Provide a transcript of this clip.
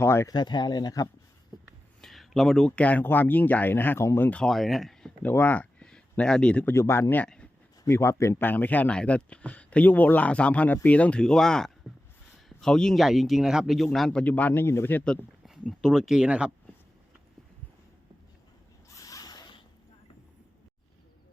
ทอยแท้ๆเลยนะครับ เรามาดูแกนของความยิ่งใหญ่นะฮะของเมืองทอยนะหรือว่า ในอดีตถึงปัจจุบันเนี่ย มีความเปลี่ยนแปลงไปแค่ไหน แต่ถ้ายุคโบราณ3,000 ปีต้องถือว่า เขายิ่งใหญ่จริงๆนะครับ ในยุคนั้นปัจจุบันนี้อยู่ในประเทศ ตุรกีนะครับ